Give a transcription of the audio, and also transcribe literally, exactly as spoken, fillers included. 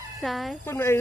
ใช่ ต้นไอ้